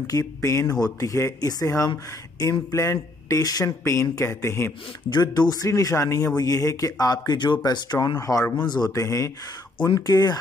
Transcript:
की पेन होती है, इसे हम इम्प्लांटेशन पेन कहते हैं। जो दूसरी निशानी है वो ये है कि आपके जो प्रोजेस्टेरोन हार्मोन्स होते हैं उनके